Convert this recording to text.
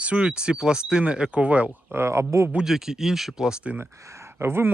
Працюють ці пластини Ековел або будь-які інші пластини. Ви